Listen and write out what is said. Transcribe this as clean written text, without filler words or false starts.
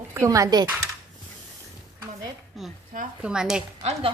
그만해. 그만해. 응. 자. 그만해. 아니다.